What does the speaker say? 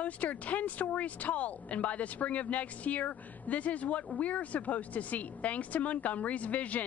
Poster 10 stories tall, and by the spring of next year, this is what we're supposed to see, thanks to Montgomery's vision.